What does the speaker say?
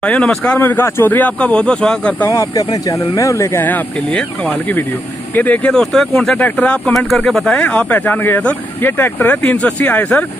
भाइयों नमस्कार, मैं विकास चौधरी आपका बहुत बहुत स्वागत करता हूं आपके अपने चैनल में और लेके आए हैं आपके लिए कमाल की वीडियो। ये देखिए दोस्तों, ये कौन सा ट्रैक्टर है आप कमेंट करके बताएं, आप पहचान गए तो। ये ट्रैक्टर है 380 आयसर।